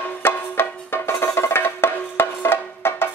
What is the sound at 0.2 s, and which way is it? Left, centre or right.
Music, left.